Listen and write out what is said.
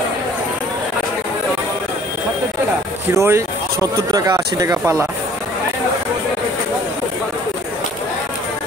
ক্ষীরই 70 টাকা 80 টাকা পালা।